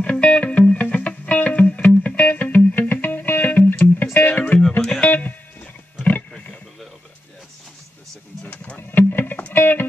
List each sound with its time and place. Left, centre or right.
0.0 s music: left
8.7 s a sound: left
9.5 s music: left